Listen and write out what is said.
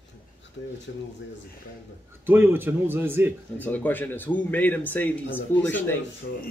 Кто его тянул за язык, правильно? Кто его тянул за язык? And so the question is, who made him say these foolish things?